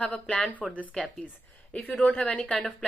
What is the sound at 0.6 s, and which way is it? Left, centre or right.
Speech, right.